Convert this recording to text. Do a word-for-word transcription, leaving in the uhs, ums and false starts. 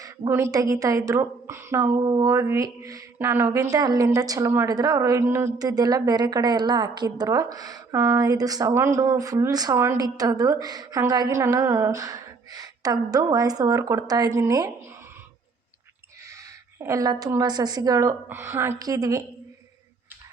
ಗುಣಿ ತೆಗಿತಾಯಿದ್ರು. ನಾವು ಹೋದ್ವಿ. ನಾನು ಹೋಗಿಂದೆ ಅಲ್ಲಿಂದ ಚಾಲು ಮಾಡಿದರು ಅವರು. ಇನ್ನುಳಿದಿದ್ದೆಲ್ಲ ಬೇರೆ ಕಡೆ ಎಲ್ಲ ಹಾಕಿದ್ರು. ಇದು sound full sound ಇತ್ತದು. ಹಾಗಾಗಿ ನಾನು ತೆಗ್ದು ವಾಯ್ಸ್ ಓವರ್ ಕೊಡ್ತಾಯಿದ್ದೀನಿ. ಎಲ್ಲ ತುಂಬ ಸಸಿಗಳು ಹಾಕಿದ್ವಿ.